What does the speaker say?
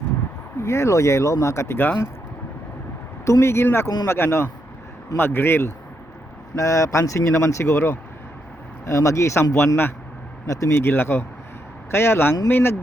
Yellow, yellow mga katigang. Tumigil na akong mag-grill. Napansin niyo naman siguro, mag-iisang buwan na na tumigil ako. Kaya lang may nag